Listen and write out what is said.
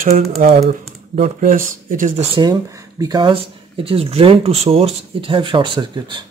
Turn or don't press, it is the same because it is drain to source, it have short circuit.